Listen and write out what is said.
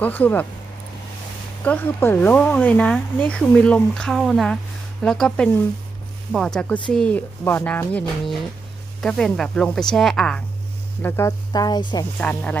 ก็คือแบบ ก็คือเปิดโล่งเลยนะ นี่คือมีลมเข้านะ แล้วก็เป็น บ่อจากุซซี่บ่อน้ำอยู่ในนี้ ก็เป็นแบบลงไปแช่อ่าง แล้วก็ใต้แสงจันทร์อะไร